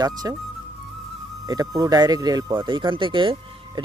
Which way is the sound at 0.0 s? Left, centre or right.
Centre.